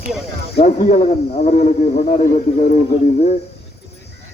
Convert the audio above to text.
ரசிகழகன் அவர்களுக்கு பொன்னாடை பற்றி கௌரவிப்பது.